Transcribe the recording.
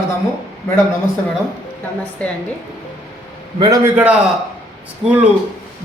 Madam నమస్తే madam. నమస్తే అండి. మేడం, ఇక్కడ స్కూలు